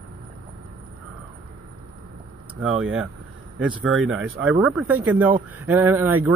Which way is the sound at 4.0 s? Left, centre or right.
Right.